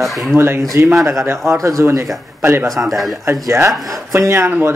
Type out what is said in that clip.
भिंगु लागि जुइमा धकाः अर्थ जूनि का। पालि भाषां धायेबलय्। अज्या पुण्यानुमोदन।